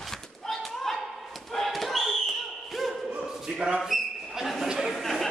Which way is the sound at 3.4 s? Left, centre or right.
Centre.